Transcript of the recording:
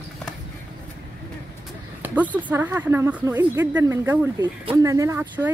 بصوا بصراحة إحنا مخنوقين جدا من جو البيت، قلنا نلعب شوية.